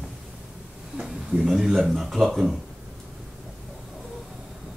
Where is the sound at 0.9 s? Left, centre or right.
Centre.